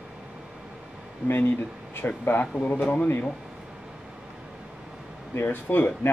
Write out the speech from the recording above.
You may need to choke back a little bit on the needle. There's fluid. Now,